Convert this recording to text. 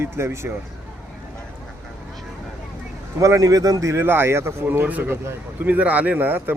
इथल्या विषयावर तुम्हाला निवेदन दिलेलं आहे. आता फोनवर सगळं तुम्ही जर आले ना तर.